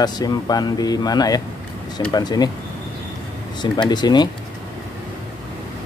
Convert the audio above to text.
Simpan di mana ya? Simpan sini. Simpan di sini.